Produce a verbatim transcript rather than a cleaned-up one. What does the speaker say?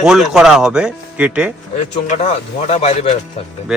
Whole করা হবে কেটে, এই চোঙাটা ধোঁয়াটা বাইরে বেরোতে থাকবে।